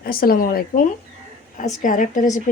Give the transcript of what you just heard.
আসসালামু আলাইকুম। আজকে আরেকটা রেসিপি।